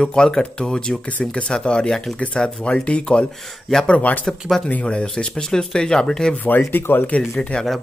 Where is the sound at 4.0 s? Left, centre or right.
Left.